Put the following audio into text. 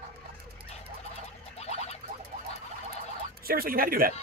Seriously, you had to do that.